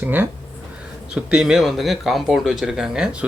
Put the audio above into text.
சுற்றியுமே வந்துங்க காம்பவுண்டு வச்சுருக்காங்க.